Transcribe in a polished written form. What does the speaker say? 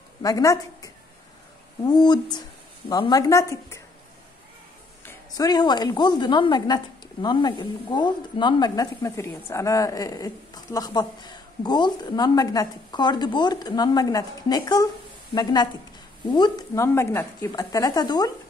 Magnetic، wood non magnetic. Sorry، هو ال gold non magnetic، ال gold non magnetic materials، أنا اتلخبطت. Gold non magnetic، cardboard non magnetic، nickel magnetic، wood non magnetic. يبقى الثلاثة دول.